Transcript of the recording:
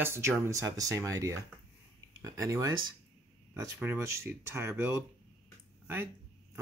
The Germans had the same idea. But anyways, that's pretty much the entire build. I